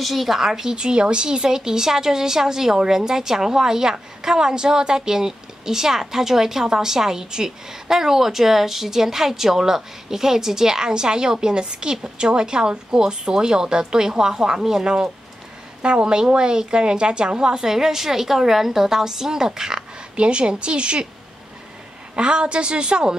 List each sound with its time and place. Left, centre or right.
0.0 s a woman's voice: centre
0.7 s a woman's voice: right
22.1 s a woman's voice: right